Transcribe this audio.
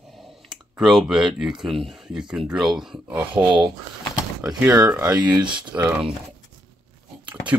drill bit, you can drill a hole. Here I used 2.